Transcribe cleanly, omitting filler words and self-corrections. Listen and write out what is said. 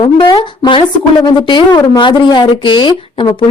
ரொம்ப மனசுக்குள்ள வந்துட்டு ஒரு மாதிரியா இருக்கு. நம்ம.